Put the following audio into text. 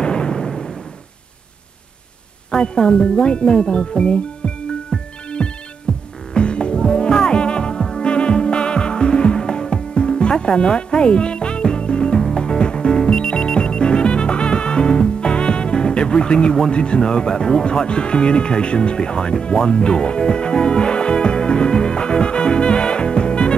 I found the right mobile for me. Hi. I found the right page. Everything you wanted to know about all types of communications behind one door.